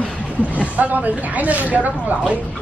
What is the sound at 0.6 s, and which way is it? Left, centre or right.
Speech, right.